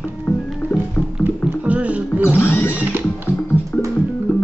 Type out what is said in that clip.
This is good.